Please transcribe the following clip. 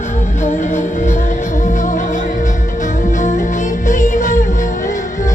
বলে।